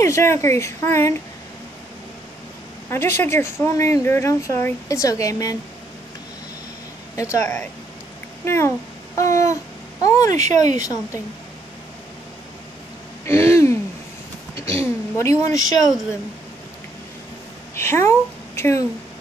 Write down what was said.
Zackary's friend. I just said your full name, dude. I'm sorry. It's okay, man. It's alright. Now, I want to show you something. What do you want to show them? How to